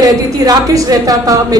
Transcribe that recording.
रहती थी, राकेश रहता था, मैं।